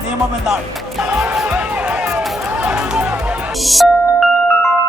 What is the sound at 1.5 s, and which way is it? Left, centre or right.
Music, right.